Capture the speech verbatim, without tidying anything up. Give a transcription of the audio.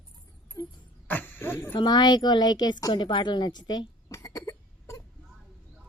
మా మామయ్యకు లైక్ వేసుకోండి పాటలు నచ్చితే.